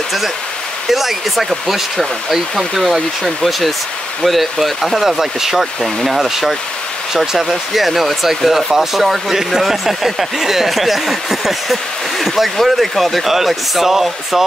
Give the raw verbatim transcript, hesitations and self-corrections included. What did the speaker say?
It doesn't, it like, it's like a bush trimmer. Like you come through and like you trim bushes with it, but. I thought that was like the shark thing. You know how the shark, sharks have this? Yeah, no, it's like the, the shark with the nose. Yeah. Like, what are they called? They're called uh, like saw. Saw.